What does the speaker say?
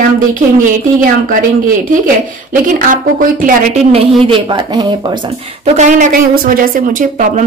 हम देखेंगे, ठीक है, हम करेंगे, ठीक है, लेकिन आपको कोई क्लैरिटी नहीं दे पाते हैं ये पर्सन। तो कहीं ना कहीं उस वजह से मुझे प्रॉब्लम।